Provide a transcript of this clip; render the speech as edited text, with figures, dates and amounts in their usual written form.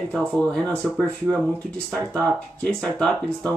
Ela falou: Renan, seu perfil é muito de startup, porque startup eles estão